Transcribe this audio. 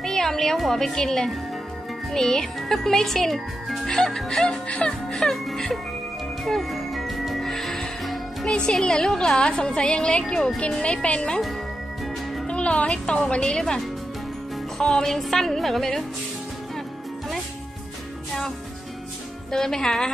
ไม่ยอมเลี้ยวหัวไปกินเลย หนี ไม่ชิน ไม่ชินเหรอลูกเหรอ สงสัยยังเล็กอยู่กินไม่เป็นมั้ง ต้องรอให้โตกว่านี้หรือเปล่า คอมันยังสั้นหรือเปล่าก็ไม่รู้ เอาไหม เอา เดินไปหา